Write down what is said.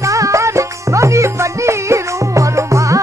नोनी बनी रो।